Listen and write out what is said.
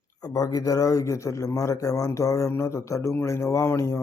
આ ભાગીદાર આવી ગયો હતો એટલે મારે કાંઈ વાંધો આવે એમ નહોતો. ત્યાં ડુંગળીનો વાવણીઓ.